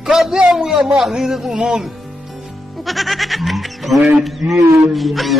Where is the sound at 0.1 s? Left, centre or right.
Centre.